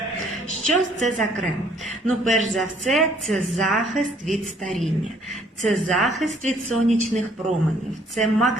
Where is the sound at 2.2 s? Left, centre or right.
Right.